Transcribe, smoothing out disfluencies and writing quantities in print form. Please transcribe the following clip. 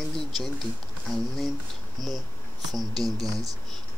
Kindly join them and learn more from them, guys.